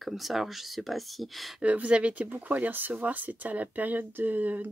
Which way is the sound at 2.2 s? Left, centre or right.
Right.